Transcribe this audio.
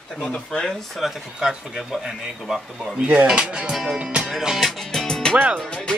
Take out the phrase so that you could catch, forget about any, go back to Berbice. Yeah. Well, we